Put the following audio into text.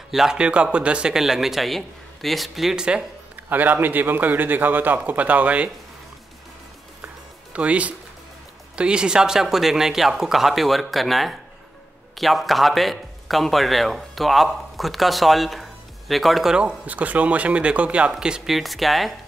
Last layer को आपको 10 second लगने चाहिए। तो ये स्प्लिट्स है, अगर आपने जेबम का वीडियो देखा होगा तो आपको पता होगा ये। तो इस हिसाब से आपको देखना है कि आपको कहाँ पे वर्क करना है, कि आप कहाँ पे कम पड़ रहे हो। तो आप खुद का सॉल रिकॉर्ड करो, उसको स्लो मोशन में देखो कि आपकी स्प्लिट्स क्या है।